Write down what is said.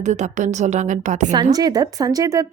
இது தப்புன்னு சொல்கிறாங்கன்னு பார்த்தீங்கன்னா, சஞ்சய் தத்.